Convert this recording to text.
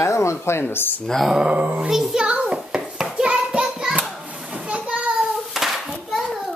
I don't want to play in the snow. Go. Go, go, go, go, go.